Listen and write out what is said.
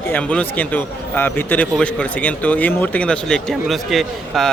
Ambulance কিন্তু ভিতরে প্রবেশ করেছে, কিন্তু এই মুহূর্তে কিন্তু আসলে একটি অ্যাম্বুলেন্সকে।